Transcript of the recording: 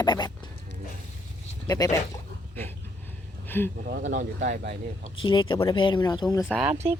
แบบ มันร้อนก็นอนอยู่ใต้ใบนี่ ขี้เล็กกับบริแพงพี่น้องถุงละ30